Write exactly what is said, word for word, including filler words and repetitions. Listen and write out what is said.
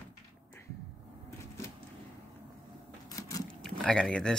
I gotta get this.